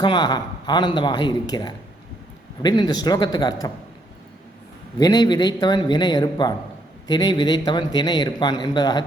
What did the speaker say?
சுகமாக ஆனந்தமாக இருக்கிறார் அப்படின்னு இந்த ஸ்லோகத்துக்கு அர்த்தம். வினை விதைத்தவன் வினை அறுப்பான், திணை விதைத்தவன் திணை அறுப்பான் என்பதாக.